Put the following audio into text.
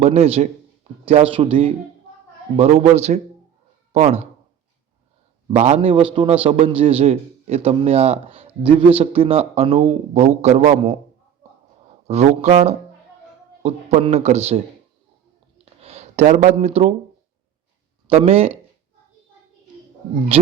બને છે ત્યાં સુધી બરોબર છે, પણ બહારની વસ્તુના સંબંધ જે છે એ તમને આ દિવ્ય શક્તિના અનુભવ કરવામાં રોકાણ ઉત્પન્ન કરશે. ત્યારબાદ મિત્રો, તમે જે